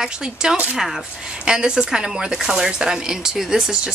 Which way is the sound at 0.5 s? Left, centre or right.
Right.